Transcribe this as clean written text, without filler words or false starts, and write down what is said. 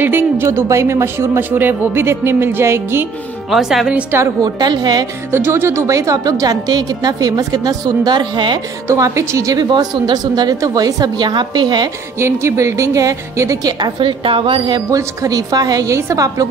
Building जो Dubai में मशहूर मशहूर है वो भी देखने मिल जाएगी। और 7 स्टार होटल है। तो जो जो दुबई तो आप लोग जानते हैं कितना फेमस, कितना सुंदर है। तो वहाँ पे चीज़ें भी बहुत सुंदर सुंदर है, तो वही सब यहाँ पे है। ये इनकी बिल्डिंग है, ये देखिए एफिल टावर है, बुर्ज खलीफा है, यही सब आप लोग।